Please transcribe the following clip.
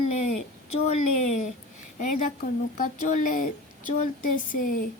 চলে। এই দেখো নৌকা চলতেছে।